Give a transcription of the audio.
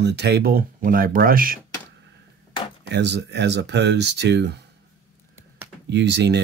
The table when I brush, as opposed to using